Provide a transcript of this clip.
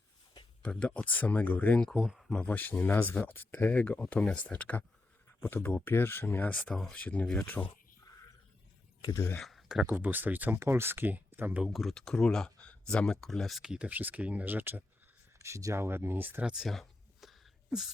Prawda, od samego rynku ma właśnie nazwę od tego oto miasteczka, bo to było pierwsze miasto w średniowieczu, kiedy Kraków był stolicą Polski, tam był Gród Króla, Zamek Królewski i te wszystkie inne rzeczy się działy, administracja. Więc